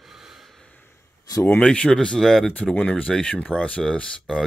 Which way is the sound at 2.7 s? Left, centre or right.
Left.